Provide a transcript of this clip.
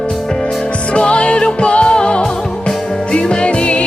Свою любов ти мені.